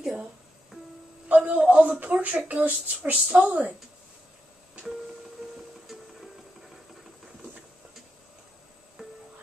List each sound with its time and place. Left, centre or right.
0.0 s music: centre
1.3 s a man's voice: right